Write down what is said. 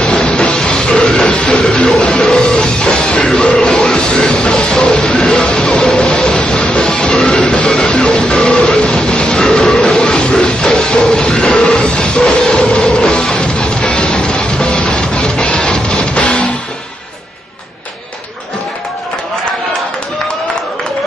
Élite de dioses, y veo el fin de esta fiesta. Élite de dioses, y veo el fin de esta fiesta.